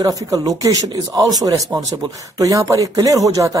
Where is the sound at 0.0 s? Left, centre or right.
Right.